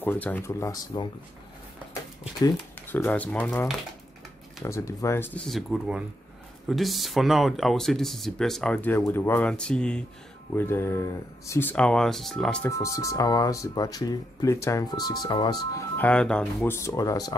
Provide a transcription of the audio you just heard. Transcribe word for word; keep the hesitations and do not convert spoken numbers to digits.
Quality and it will last long. Okay, so that's manual, that's a device. This is a good one. So this is, for now, I would say this is the best out there with the warranty, with the six hours, it's lasting for six hours, the battery playtime for six hours, higher than most others.